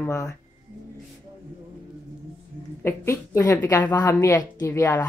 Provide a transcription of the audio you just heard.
Et pikkusen pitäisi vähän miettiä vielä.